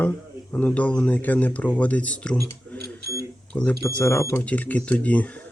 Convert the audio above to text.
Анодоване, яке не проводить струм. Коли поцарапав, тільки тоді.